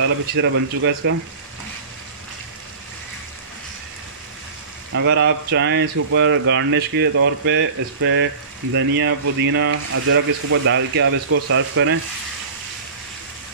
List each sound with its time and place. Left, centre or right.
0.0 s speech: right
4.9 s speech: right